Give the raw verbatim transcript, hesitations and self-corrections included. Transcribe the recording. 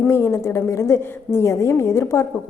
இனத்திடமிருந்து நீ எதையும் எதிர்பார்க்க.